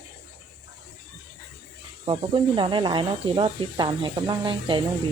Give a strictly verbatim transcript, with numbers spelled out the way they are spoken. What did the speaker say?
ขอบพระคุณพี่น้องหลายๆเนาะที่รอติดตามให้กำลังแรงใจน้องบี